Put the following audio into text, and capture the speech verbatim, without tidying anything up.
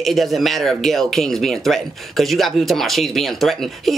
It doesn't matter if Gayle King's being threatened. Because you got people talking about she's being threatened. He